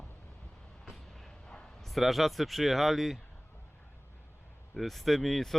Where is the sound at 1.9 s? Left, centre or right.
Centre.